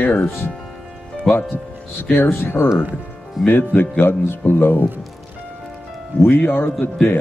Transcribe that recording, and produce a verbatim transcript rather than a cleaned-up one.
Scarce, but scarce heard mid the guns below. We are the dead.